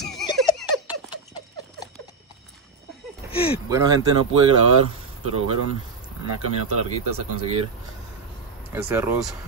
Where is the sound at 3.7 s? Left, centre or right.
Centre.